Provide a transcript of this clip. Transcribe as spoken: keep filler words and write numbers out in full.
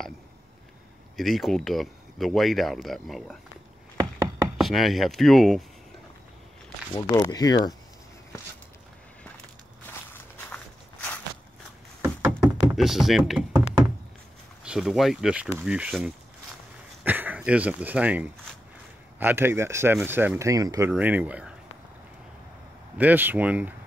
It equaled the, the weight out of that mower. So now you have fuel. We'll go over here. This is empty. So the weight distribution isn't the same. I take that seven seventeen and put her anywhere. This one,